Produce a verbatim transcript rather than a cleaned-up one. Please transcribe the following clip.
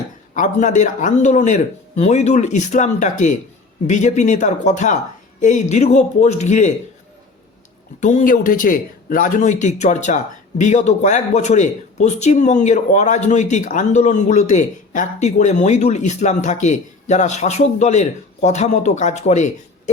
আপনাদের আন্দোলনের মইদুল ইসলামটাকে? বিজেপি নেতার কথা। এই দীর্ঘ পোস্ট ঘিরে তুঙ্গে উঠেছে রাজনৈতিক চর্চা। বিগত কয়েক বছরে পশ্চিমবঙ্গের অরাজনৈতিক আন্দোলনগুলোতে একটি করে মইদুল ইসলাম থাকে, যারা শাসক দলের কথা মতো কাজ করে।